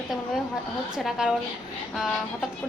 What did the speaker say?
তেমনভাবে হচ্ছে না, কারণ হঠাৎ করে।